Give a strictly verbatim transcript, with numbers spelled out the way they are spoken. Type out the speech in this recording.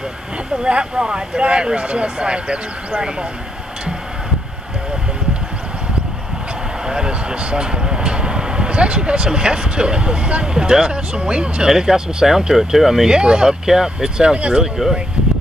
The rat rod. That The rat rod on the is just back. like That's incredible. Crazy. That is just something else. It's actually got some heft to it. It Yeah. does have some weight to it. And it's got some sound to it too. I mean, for a Yeah. hubcap, it sounds really good.